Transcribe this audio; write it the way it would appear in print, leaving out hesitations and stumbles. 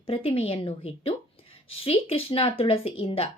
ಪ್ರತಿಮೆಯನ್ನು ಇಟ್ಟು ಶ್ರೀಕೃಷ್ಣ ತುಳಸಿಯಿಂದ.